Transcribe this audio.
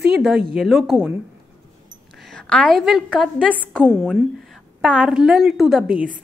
See the yellow cone. I will cut this cone parallel to the base.